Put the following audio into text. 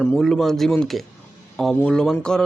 মূল্যবান জীবনকে অমূল্যবান করার।